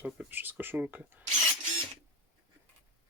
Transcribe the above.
Sobie przez koszulkę.